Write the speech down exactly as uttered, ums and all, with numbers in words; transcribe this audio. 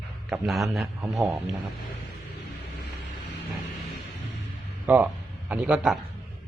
กับน้ำนะหอมๆนะครับ ก็อันนี้ก็ตัด